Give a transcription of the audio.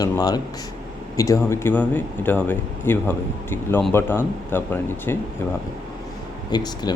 Mark. এটা হবে কিভাবে? এটা হবে এভাবে, একটি লম্বা টান, তারপরে নিচে এভাবে এক্সক্লেমেশন।